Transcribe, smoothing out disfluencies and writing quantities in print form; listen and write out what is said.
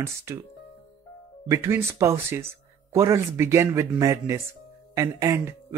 To. Between spouses, quarrels begin with madness and end.